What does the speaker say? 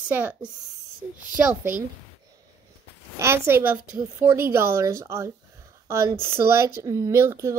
shelving and save up to $40 on select Milky.